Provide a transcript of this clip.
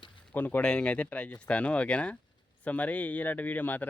కొనుక్కోవడానికి అయితే ట్రై చేస్తాను, ఓకేనా? సో మరి ఇలాంటి వీడియో మాత్రం.